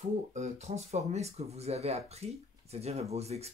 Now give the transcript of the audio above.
Faut transformer ce que vous avez appris, c'est-à-dire vos